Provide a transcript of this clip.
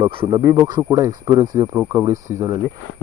ಬಕ್ಷು. ನಬಿ ಬಕ್ಷು ಕೂಡ ಎಕ್ಸ್ಪೀರಿಯನ್ಸ್ ಇದೆ ಪ್ರೋ ಕಬಡ್ಡಿ ಸೀಸನಲ್ಲಿ.